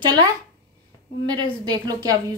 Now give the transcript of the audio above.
चला है मेरे, देख लो क्या व्यू।